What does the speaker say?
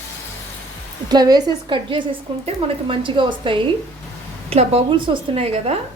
ఇట్లా వేసేసి కట్ చేసేసుకుంటే మనకి మంచిగా వస్తాయి. ఇట్లా బబుల్స్ వస్తున్నాయి కదా.